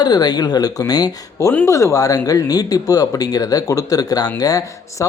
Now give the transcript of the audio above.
ரயில்களுக்குமே 9 வாரங்கள் நீட்டிப்பு அப்படிங்கிறத கொடுத்துருக்குறாங்க.